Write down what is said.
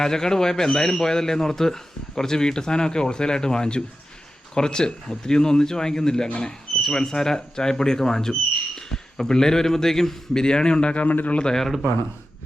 രാജാക്കാട് പോയപ്പോൾ എന്തായാലും പോയതല്ലേ എന്നോർത്ത് കുറച്ച് വീട്ടു സാധനമൊക്കെ ഹോൾസെയിലായിട്ട് വാങ്ങിച്ചു. കുറച്ച്, ഒത്തിരിയൊന്നും ഒന്നിച്ച് വാങ്ങിക്കുന്നില്ല. അങ്ങനെ കുറച്ച് പഞ്ചസാര ചായപ്പൊടിയൊക്കെ വാങ്ങിച്ചു. അപ്പോൾ പിള്ളേർ വരുമ്പോഴത്തേക്കും ബിരിയാണി ഉണ്ടാക്കാൻ വേണ്ടിയിട്ടുള്ള തയ്യാറെടുപ്പാണ്.